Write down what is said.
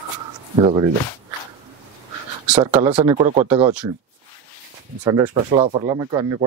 ఇది ఒకటి. ఇది సార్ కలర్స్ అన్ని కూడా కొత్తగా వచ్చినాయి. సండే స్పెషల్ ఆఫర్లో మీకు అన్ని కూడా.